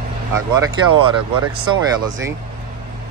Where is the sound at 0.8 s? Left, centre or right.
Right.